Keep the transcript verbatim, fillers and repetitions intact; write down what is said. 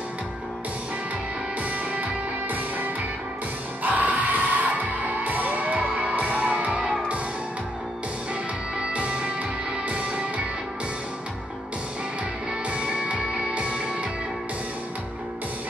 (no speech)